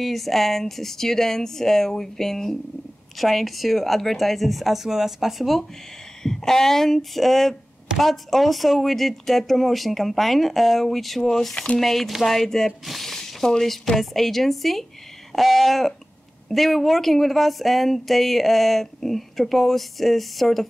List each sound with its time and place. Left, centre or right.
0.0 s speech: centre
6.2 s speech: centre
11.5 s speech: left
11.8 s speech: centre